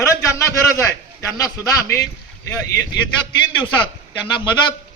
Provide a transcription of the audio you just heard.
खरंच ज्यांना गरज आहे त्यांना सुद्धा आम्ही येत्या 3 दिवसात त्यांना मदत.